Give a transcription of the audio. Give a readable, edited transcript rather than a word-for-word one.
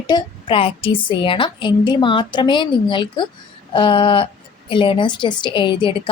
Practice ചെയ്യണം. എങ്കിൽ മാത്രമേ നിങ്ങൾക്ക് ലേണേഴ്സ് ടെസ്റ്റ് എഴുതിയെടുക്കാൻ.